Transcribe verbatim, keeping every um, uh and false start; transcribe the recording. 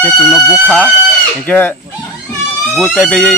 Chwngno bukha hingke bui paibai.